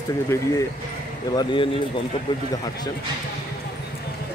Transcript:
থেকে বেরিয়ে এবার নিয়ে নিয়ে গন্তব্যের দিকে হাঁটছেন।